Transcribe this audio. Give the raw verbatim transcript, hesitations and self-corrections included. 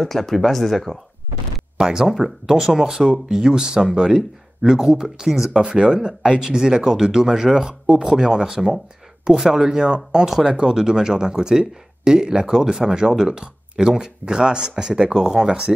La plus basse des accords. Par exemple, dans son morceau Use Somebody, le groupe Kings of Leon a utilisé l'accord de Do majeur au premier renversement pour faire le lien entre l'accord de Do majeur d'un côté et l'accord de Fa majeur de l'autre. Et donc, grâce à cet accord renversé,